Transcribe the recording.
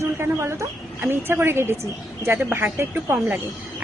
চুল কেন বলো তো? আমি ইচ্ছা করে কেটেছি যাতে ভারটা একটু কম লাগে।